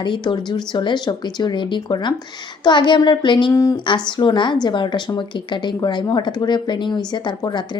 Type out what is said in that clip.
তোড়জোড় চলে, সব কিছু রেডি করলাম। তো আগে আমরা প্ল্যানিং আসলো না যে 12টার সময় কেক কাটিং করাইমো, হঠাৎ করে প্ল্যানিং হয়েছে। তারপর রাত্রে।